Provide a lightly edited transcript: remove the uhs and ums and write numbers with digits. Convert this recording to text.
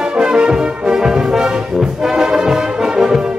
(no speech)